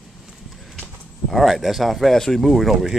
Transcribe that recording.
All right, that's how fast we're moving over here.